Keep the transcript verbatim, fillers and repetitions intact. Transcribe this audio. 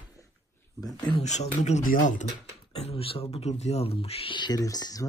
Ben en uysal budur diye aldım. En uysal budur diye aldım. Bu şerefsiz var.